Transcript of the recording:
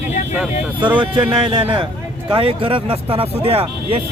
सर्वोच्च न्यायालयानं काही गरज नसताना सुद्धा एस.